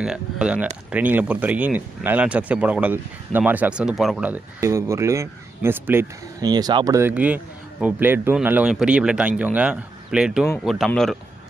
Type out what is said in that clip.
அதாங்க ட்ரைனிங்கில் பொறுத்த வரைக்கும் நைலான் சாக்ஸே போடக்கூடாது. இந்த மாதிரி சாக்ஸ் வந்து போடக்கூடாது. பொருள் மெஸ் பிளேட், நீங்கள் சாப்பிட்றதுக்கு ஒரு பிளேட்டும் நல்ல கொஞ்சம் பெரிய பிளேட் வாங்கிக்கோங்க. பிளேட்டும் ஒரு டம்ளர்.